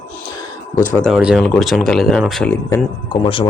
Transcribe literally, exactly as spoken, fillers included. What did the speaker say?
ভোজপাতা original গর্জন কালে যারা নকশা লিখবেন, কোমর সমান।